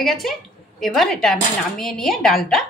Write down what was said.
গেছে। এবার এটা আমি নামিয়ে নিয়ে ডালটা।